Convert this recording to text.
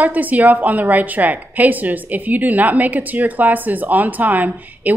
Start this year off on the right track. Pacers, if you do not make it to your classes on time, it